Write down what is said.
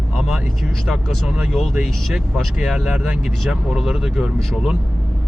Ama 2-3 dakika sonra yol değişecek. Başka yerlerden gideceğim. Oraları da görmüş olun.